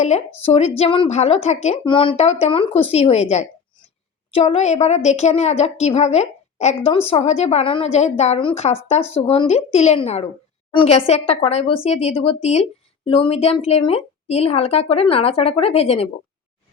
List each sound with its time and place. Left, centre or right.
0.0 s a woman's voice: left